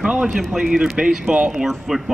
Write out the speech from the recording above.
College and play either baseball or football.